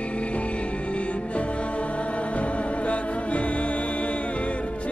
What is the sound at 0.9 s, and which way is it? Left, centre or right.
Music, left.